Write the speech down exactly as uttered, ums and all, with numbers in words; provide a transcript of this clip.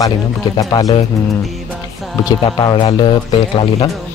ปาเลยเนาะบุกิตาปาเลย บุกิตาปาเวลาเลเปกลาลีเนาะ။